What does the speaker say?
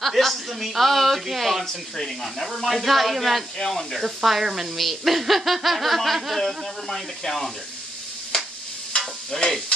This is the meat we need to be concentrating on. Never mind the goddamn calendar. The fireman meat. Never mind the calendar. Okay.